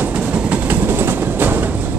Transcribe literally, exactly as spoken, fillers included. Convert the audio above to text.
(no speech)